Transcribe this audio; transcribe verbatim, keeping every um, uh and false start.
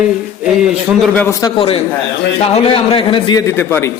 এই সুন্দর ব্যবস্থা করেন, তাহলে আমরা এখানে দিয়ে দিতে পারি।